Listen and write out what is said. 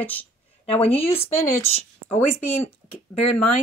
Now, when you use spinach, always bear in mind